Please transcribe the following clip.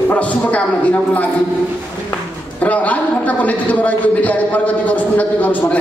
एउटा शुभकामना दिनको लागि र राजु भट्टको नेतृत्वमा रहेको मिडियाले प्रगति गरोस्, उन्नति गरोस् भनेर।